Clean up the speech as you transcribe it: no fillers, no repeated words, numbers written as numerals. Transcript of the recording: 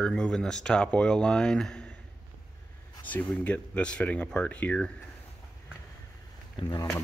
Removing this top oil line. See if we can get this fitting apart here. And then on the